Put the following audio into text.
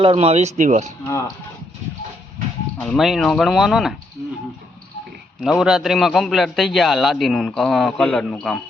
કલરમાં 20 દિવસ. હા. હાલ મહિનો ગણવાનો ને. નવરાત્રીમાં કમ્પ્લીટ થઈ ગયા લાદીનું કલરનું કામ.